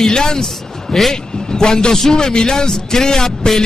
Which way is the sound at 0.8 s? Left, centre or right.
Centre.